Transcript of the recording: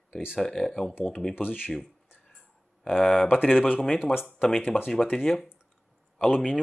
Então isso é um ponto bem positivo. Bateria depois eu comento, mas também tem bastante bateria. Alumínio.